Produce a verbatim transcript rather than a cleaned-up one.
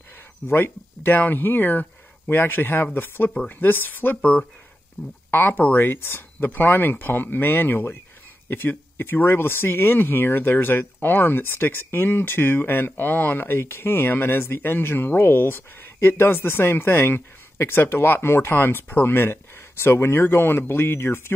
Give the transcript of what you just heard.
Right down here, we actually have the flipper. This flipper operates the priming pump manually. If you if you were able to see in here, there's an arm that sticks into and on a cam, and as the engine rolls, it does the same thing, except a lot more times per minute. So when you're going to bleed your fuel